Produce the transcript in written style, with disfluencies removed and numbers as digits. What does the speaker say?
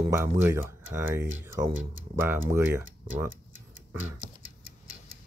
30 rồi, 2030 à, đúng không ạ?